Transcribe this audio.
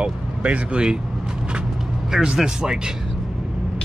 Basically, there's this like